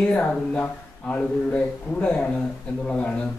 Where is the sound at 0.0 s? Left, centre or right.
Centre.